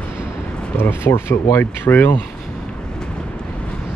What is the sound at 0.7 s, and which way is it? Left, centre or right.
Speech, left.